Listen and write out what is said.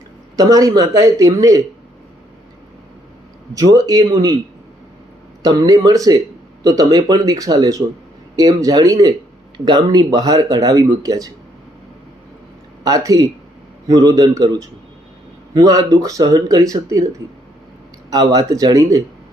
તમારી માતાએ તેમને જો એ મુનિ તમને મળશે તો તમે પણ દીક્ષા લેશો એમ જાણીને ગામની બહાર કઢાવી મૂક્યા છે. આથી હું રોદન કરું છું. હું આ દુઃખ સહન કરી શકતી નથી. આ વાત જાણીને.